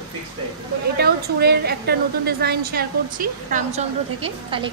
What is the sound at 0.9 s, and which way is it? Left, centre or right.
A woman's voice, right.